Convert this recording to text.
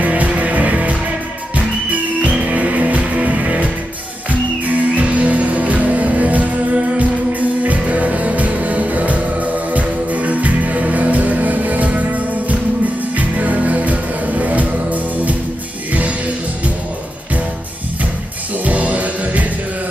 Если это слово, слово это ветер.